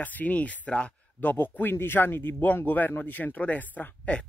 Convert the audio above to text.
A sinistra, dopo 15 anni di buon governo di centrodestra? Ecco.